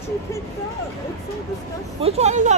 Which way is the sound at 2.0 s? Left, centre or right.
Centre.